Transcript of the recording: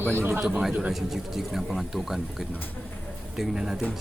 Niya dito mga idol ay si Jik Jik ng Pangantucan, Bukidnon. Tingnan natin.